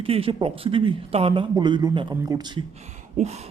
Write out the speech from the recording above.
কি এসে প্রক্সি দিবি? তা না, বলে দিল ন্যাকামি করছি। উফ।